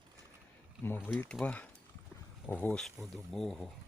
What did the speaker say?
Молитва Господу Богу.